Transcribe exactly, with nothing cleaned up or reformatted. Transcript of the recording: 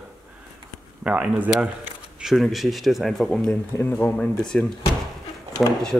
Ja, eine sehr schöne Geschichte ist einfach, um den Innenraum ein bisschen freundlicher